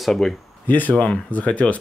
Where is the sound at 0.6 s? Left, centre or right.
Left.